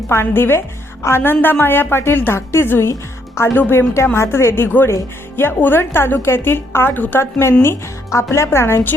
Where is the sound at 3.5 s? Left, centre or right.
Left.